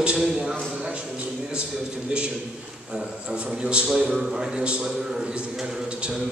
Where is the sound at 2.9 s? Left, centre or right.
Centre.